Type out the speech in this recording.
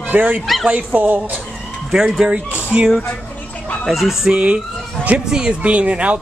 Very playful, very, very cute. As you see, Gypsy is being an